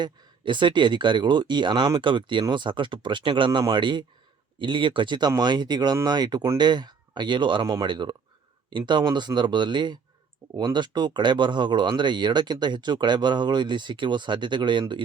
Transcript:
SIT ಅಧಿಕಾರಿಗಳು ಈ ಅನಾಮಿಕ ವ್ಯಕ್ತಿಯನ್ನು ಸಾಕಷ್ಟು ಪ್ರಶ್ನೆಗಳನ್ನು ಮಾಡಿ ಇಲ್ಲಿಗೆ ಖಚಿತ ಮಾಹಿತಿಗಳನ್ನು ಇಟ್ಟುಕೊಂಡೇ ಅಗೆಯಲು ಆರಂಭ ಮಾಡಿದರು. ಇಂತಹ ಒಂದು ಸಂದರ್ಭದಲ್ಲಿ ಒಂದಷ್ಟು ಕಳೆ ಬರಹಗಳು, ಅಂದರೆ ಎರಡಕ್ಕಿಂತ ಹೆಚ್ಚು ಕಳೆ ಬರಹಗಳು ಇಲ್ಲಿ ಸಿಕ್ಕಿರುವ ಸಾಧ್ಯತೆಗಳು ಎಂದು.